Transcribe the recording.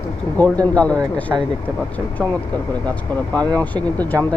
Golden কালারের একটা শাড়ি দেখতে পাচ্ছেন, চমৎকার করে কাজ করা। পাড়ের অংশে কিন্তু জামদানি।